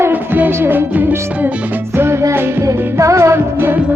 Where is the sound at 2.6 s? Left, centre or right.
Right.